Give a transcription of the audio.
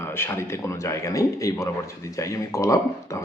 সারিতে কোনো জায়গা নেই। এই বরাবর যদি যাই আমি কলাম, তাহলে।